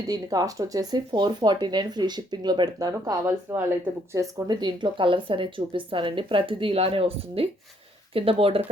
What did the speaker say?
దీని కాస్ట్ వచ్చేసి 449, ఫ్రీ షిప్పింగ్లో పెడుతున్నాను. కావాల్సిన వాళ్ళైతే బుక్ చేసుకోండి. దీంట్లో కలర్స్ అనేది చూపిస్తానండి. ప్రతిదీ ఇలానే వస్తుంది. కింద బోర్డర్.